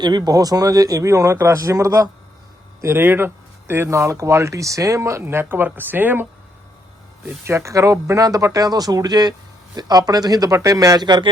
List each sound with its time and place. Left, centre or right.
0.0 s speech: right
2.8 s speech: right
5.2 s speech: right
7.4 s speech: right